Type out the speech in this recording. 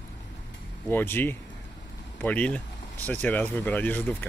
Łodzi, Polin, trzeci raz wybrali Żydówkę.